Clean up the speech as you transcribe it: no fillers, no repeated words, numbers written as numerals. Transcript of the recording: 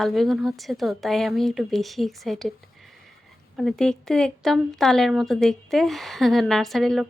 বেগুন হচ্ছে তো, তাই আমি একটু বেশি এক্সাইটেড। মানে দেখতে একদম তালের মতো দেখতে। নার্সারির লোক।